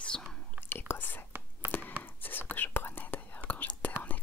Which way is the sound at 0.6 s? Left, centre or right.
Left.